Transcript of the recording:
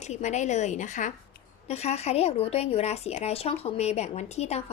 คลิปมาได้เลยนะคะ ใครที่อยากรู้ตัวเองอยู่ราศีอะไรช่องของเมย์แบ่งวันที่ตาม